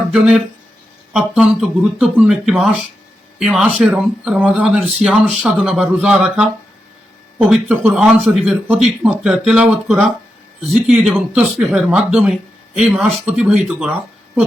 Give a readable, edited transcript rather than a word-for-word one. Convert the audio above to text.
অর্জনের অত্যন্ত গুরুত্বপূর্ণ একটি মাস। এ মাসে রমাদানের সিয়াম সাধনা বা রোজা রাখা, পবিত্র কোরআন শরীফের অধিক মাত্রায় তেলাওয়াত করা, জিকির এবং তসবিহের মাধ্যমে এই মাস অতিবাহিত করা।